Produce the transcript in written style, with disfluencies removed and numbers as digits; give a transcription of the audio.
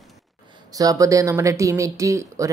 So അപ്പോൾ ദേ നമ്മുടെ teammate.